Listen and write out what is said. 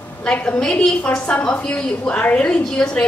Like maybe for some of you who are religious.